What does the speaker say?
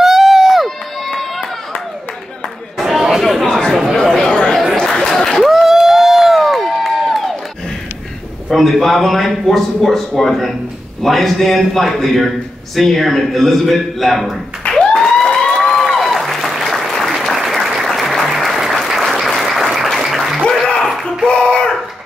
From the 509th Force Support Squadron, Lions Den Flight Leader, Senior Airman Elizabeth Lavering. Without support!